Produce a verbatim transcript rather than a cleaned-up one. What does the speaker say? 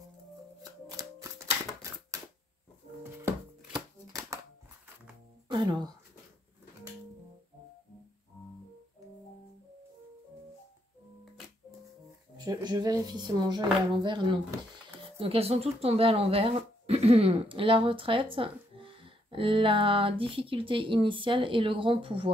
Alors, je, je vérifie si mon jeu est à l'envers. Non. Donc, elles sont toutes tombées à l'envers. La retraite, la difficulté initiale et le grand pouvoir.